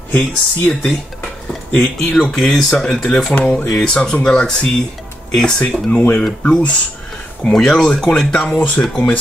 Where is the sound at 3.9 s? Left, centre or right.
Centre.